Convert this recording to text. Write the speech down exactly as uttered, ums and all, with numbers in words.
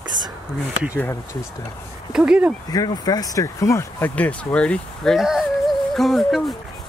We're gonna teach her how to chase ducks. Go get him. You gotta go faster. Come on. Like this. Ready? Ready? Come on, come on.